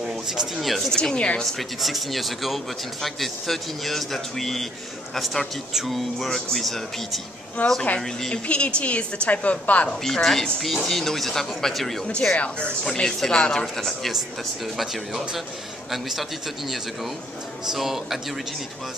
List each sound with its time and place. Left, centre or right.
0.0 s speech: centre
1.1 s a woman's voice: left
1.4 s speech: centre
7.6 s a woman's voice: left
8.0 s speech: centre
8.5 s a woman's voice: left
9.8 s speech: centre
12.2 s a woman's voice: centre
13.7 s speech: centre